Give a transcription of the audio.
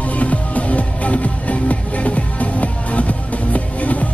(no speech)